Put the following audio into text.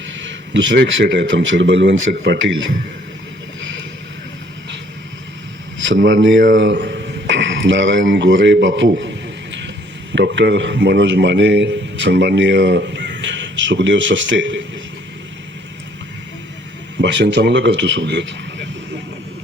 दुसरे एक सेट आहेत आमच्याकडे, बलवंत सेठ पाटील, सन्माननीय नारायण गोरे बापू, डॉक्टर मनोज माने, सन्माननीय सुखदेव सस्ते. भाषण चांगलं करतो सुखदेव.